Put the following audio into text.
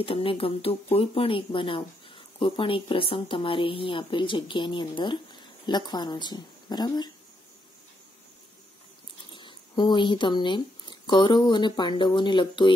તમને ગમતો કોઈ પણ એક બનાવ, કોઈ પણ એક પ્રસંગ તમારે અહીં આપેલ જગ્યાની અંદર લખવાનો છે, બરાબર? હું અહીં તમને કૌરવો અને પાંડવોને લગતો.